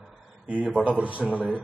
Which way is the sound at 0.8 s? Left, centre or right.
Right.